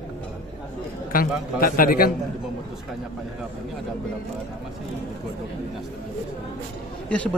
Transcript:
Kang, tadi kan memutuskannya Pak Ilham ini ada berapa nama sih yang digodok di Nasdem? Ya.